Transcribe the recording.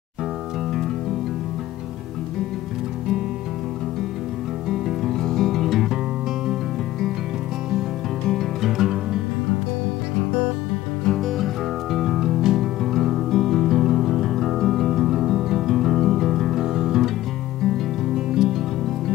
(no speech)